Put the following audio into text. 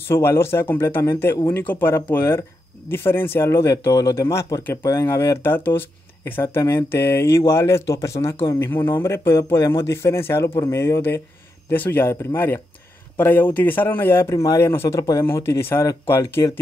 Su valor sea completamente único para poder diferenciarlo de todos los demás, porque pueden haber datos exactamente iguales, dos personas con el mismo nombre, pero podemos diferenciarlo por medio de su llave primaria. Para utilizar una llave primaria, nosotros podemos utilizar cualquier